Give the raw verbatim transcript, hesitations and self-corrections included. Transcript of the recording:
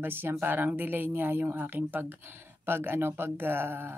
Yan, parang delay niya yung aking pag, pag ano, pag, uh,